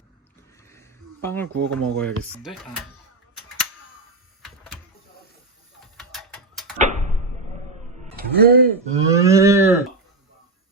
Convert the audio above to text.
빵을 구워 먹어야겠는데. 아.